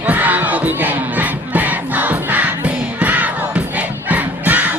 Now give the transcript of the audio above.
ก็ตามกติกา